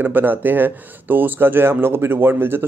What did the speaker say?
बनाते हैं तो उसका जो है हम लोग को भी रिवॉर्ड मिल जाए। तो।